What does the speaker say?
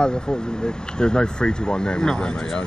I thought it was going to be. There was no 3-2-1 there, was there, mate?